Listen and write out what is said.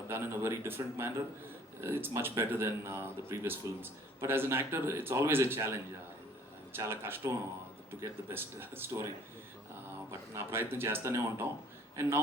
Done in a very different manner, it's much better than the previous films. But as an actor, it's always a challenge. చాలా కష్టం to get the best story, but నా ప్రయత్నం చేస్తూనే ఉంటాం. And now.